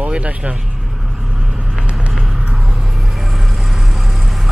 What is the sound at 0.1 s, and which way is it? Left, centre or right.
Speech, right.